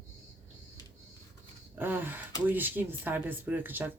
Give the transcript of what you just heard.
Ah, bu ilişkiyi mi serbest bırakacak?